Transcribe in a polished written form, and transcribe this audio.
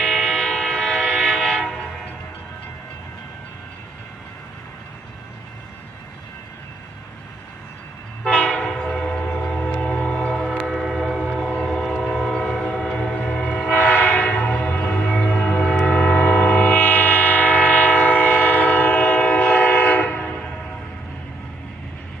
(no speech)